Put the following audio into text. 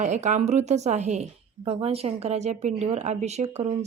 एक अमृतच आहे. भगवान शंकराच्या पिंडीवर अभिषेक करून.